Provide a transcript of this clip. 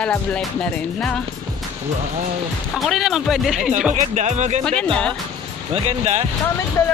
Love life na rin, no? Wow. Ako rin naman pwede rin. Ito, maganda, maganda, Maganda? To. Maganda. Comment.